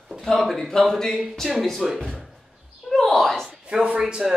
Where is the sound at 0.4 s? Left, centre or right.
Centre.